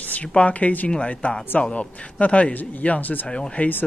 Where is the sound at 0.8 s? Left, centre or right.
Left.